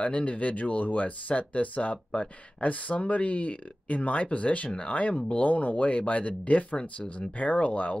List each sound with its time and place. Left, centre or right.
0.0 s speech: left
5.5 s speech: left